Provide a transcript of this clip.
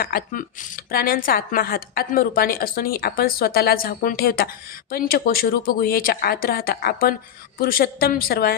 प्राण्यांचा आत्मा आहात. आत्मरूपाने असूनही आपण स्वतःला झाकून ठेवता. पंचकोशरूप गुहेच्या आत राहता. आपण पुरुषोत्तम.